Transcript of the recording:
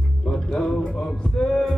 But thou observe.